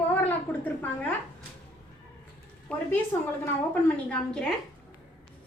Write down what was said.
Overlock கொடுத்துருப்பாங்க. ஒரு piece உங்களுக்கு நான் ஓப்பன் பண்ணி காமிக்கிறேன்.